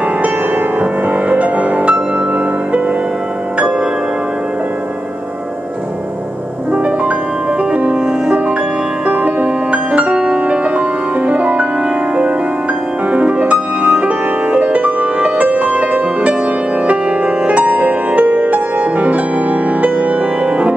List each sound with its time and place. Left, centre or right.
0.2 s music: right
6.7 s music: right
9.0 s music: right
13.1 s music: right